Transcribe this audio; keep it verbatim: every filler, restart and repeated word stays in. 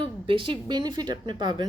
বেশি বেনিফিট আপনি পাবেন।